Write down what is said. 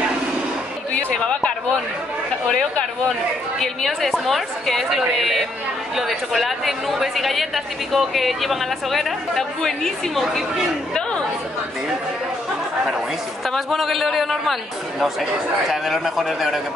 El tuyo se llamaba Carbón, Oreo Carbón. Y el mío es de S'mores, que es lo de chocolate, nubes y galletas, típico que llevan a las hogueras. Está buenísimo, qué pintón. Sí, pero buenísimo. ¿Está más bueno que el de Oreo normal? No sé, o sea, es de los mejores de Oreo que he